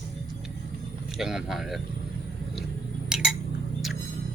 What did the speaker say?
แกงหอมๆเลย